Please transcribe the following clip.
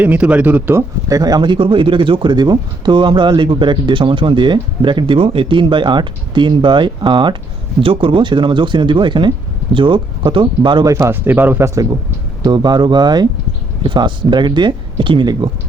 মিতুর বাড়ির দূরত্ব। এখন আমরা কী করবো, এই দুটাকে যোগ করে দিব। তো আমরা লিখবো ব্র্যাকেট দিয়ে সমান সমান দিয়ে ব্র্যাকেট দিব, এই 3/8, 3/8 যোগ করবো, সেজন্য আমরা যোগ চিহ্ন দিব এখানে, যোগ কত 12/5, এই 12/5 লিখবো। তো 12/5 ব্র্যাকেট দিয়ে কিমি লিখবো।